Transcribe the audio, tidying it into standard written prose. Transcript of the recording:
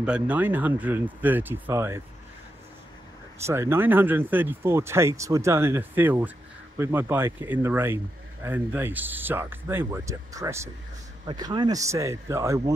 Number 935. So 934 takes were done in a field with my bike in the rain, and they sucked. They were depressing. I kind of said that I